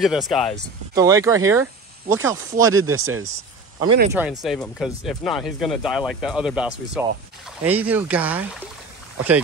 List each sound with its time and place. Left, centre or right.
0.0 s speech: centre
0.9 s speech: centre
2.9 s speech: right
4.2 s speech: centre